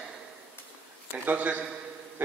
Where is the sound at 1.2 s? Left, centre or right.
Right.